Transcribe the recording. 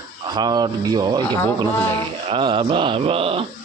હટ ગયો કે ભૂખ નથી લાગી. હા.